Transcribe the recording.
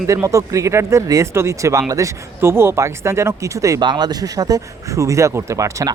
মতো ক্রিকেটারদের রেস্টও দিচ্ছে বাংলাদেশ, তবুও পাকিস্তান যেন কিছুতেই বাংলাদেশের সাথে সুবিধা করতে পারছে না।